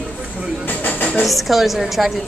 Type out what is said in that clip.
Those colors are attracted.